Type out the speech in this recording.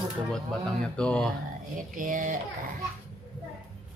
Tuh buat batangnya tuh. Nah, ya kayak.